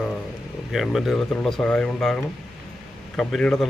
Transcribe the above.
Government തലത്തിലുള്ള സഹായം ഉണ്ടാകണം, കമ്പനിയുടെ.